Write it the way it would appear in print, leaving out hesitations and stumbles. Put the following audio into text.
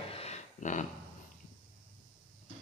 Nah.